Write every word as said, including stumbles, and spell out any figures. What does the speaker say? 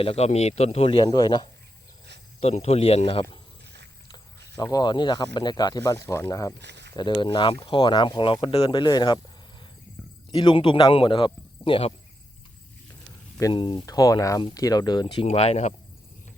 แล้วก็มีต้นทุเรียนด้วยนะ ต้นทุเรียนนะครับ แล้วก็นี่แหละครับบรรยากาศที่บ้านสวนนะครับจะเดินน้ำท่อน้ำของเราก็เดินไปเรื่อยนะครับ อีลุงตุงนังหมดนะครับ เนี่ยครับ เป็นท่อน้ำที่เราเดินทิ้งไว้นะครับ